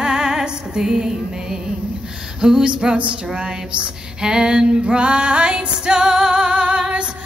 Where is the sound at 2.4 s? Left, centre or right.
Right.